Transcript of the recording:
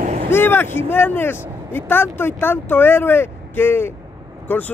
¡Viva Jiménez! Y tanto y tanto héroe que con sus